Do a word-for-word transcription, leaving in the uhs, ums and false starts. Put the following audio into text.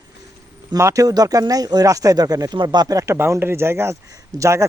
মাঠেও দরকার নেই, ওই রাস্তায় দরকার নেই। তোমার বাপের একটা বাউন্ডারি জায়গা জায়গা।